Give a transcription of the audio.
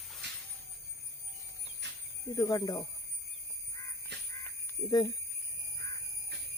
ഇത് കണ്ടോ? ഇത്.